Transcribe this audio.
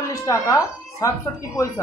টাকা 67 পয়সা।